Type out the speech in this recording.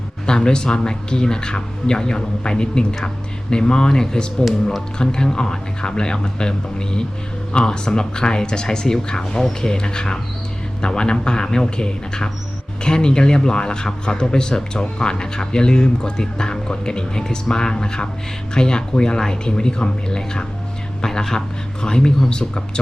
ตามด้วยซอสแม็กกี้นะครับหยอดๆลงไปนิดนึงครับ ในหม้อเนี่ยคริสปรุงรสค่อนข้างอ่อนนะครับ เลยเอามาเติมตรงนี้อ๋อสำหรับใครจะใช้ซีอิ๊วขาวก็โอเคนะครับ แต่ว่าน้ำปลาไม่โอเคนะครับ แค่นี้ก็เรียบร้อยแล้วครับ ขอตัวไปเสิร์ฟโจ๊กก่อนนะครับ อย่าลืมกดติดตามกดกระดิ่งให้คริสบ้างนะครับ ใครอยากคุยอะไรทิ้งไว้ที่คอมเมนต์เลยครับ ไปแล้วครับ ขอให้มีความสุขกับโจ๊ก